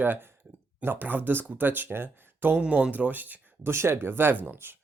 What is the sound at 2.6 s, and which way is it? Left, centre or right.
Speech, right.